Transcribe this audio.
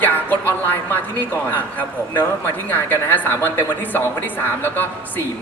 อย่ากดออนไลน์มาที่นี่ก่อน อ่ะครับผม เนอะมาที่งานกันนะฮะ3วันเต็มวันที่ 2 วันที่ 3 แล้วก็ 4